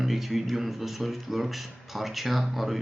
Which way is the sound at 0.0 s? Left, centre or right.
Centre.